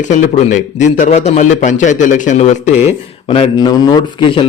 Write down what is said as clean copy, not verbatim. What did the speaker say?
ఎలక్షన్లు ఇప్పుడు ఉన్నాయి. దీని తర్వాత మళ్ళీ పంచాయతీ ఎలక్షన్లు వస్తే మన నోటిఫికేషన్.